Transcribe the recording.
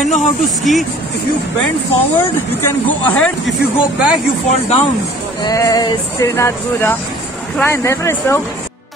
I know how to ski. If you bend forward, you can go ahead. If you go back, you fall down. It's still not good, huh? Climb Everest though.